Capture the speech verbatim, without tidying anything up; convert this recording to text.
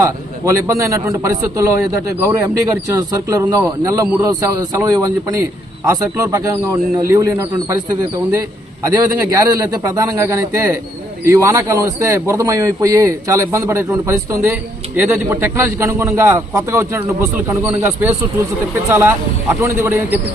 వాళ్ళు ఇబ్బంది అయినటువంటి పరిస్థితుల్లో ఏదైతే గౌరవ ఎండీ గారు ఇచ్చిన సర్క్యులర్ ఉందో నెలలో మూడు రోజులు సెలవు- సెలవు ఇవ్వని చెప్పని ఆ సర్క్యులర్ ప్రకారంగా లీవ్ లేనటువంటి పరిస్థితి అయితే ఉంది. అదేవిధంగా గ్యారేజ్లు అయితే ప్రధానంగా కానైతే ఈ వానాకాలం వస్తే బురదమయం అయిపోయి చాలా ఇబ్బంది పడేటువంటి పరిస్థితి ఉంది. ఏదైతే ఇప్పుడు టెక్నాలజీకి అనుగుణంగా కొత్తగా వచ్చినటువంటి బస్సులకు అనుగుణంగా స్పేస్ టూల్స్ తెప్పించాలా, అటువంటిది కూడా ఏం తెప్పించ.